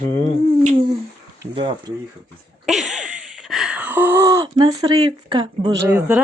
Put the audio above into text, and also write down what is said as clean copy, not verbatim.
Да, приїхав. О, у нас рибка. Боже,